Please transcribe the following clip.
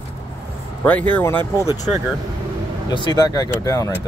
Right here, when I pull the trigger, you'll see that guy go down right there.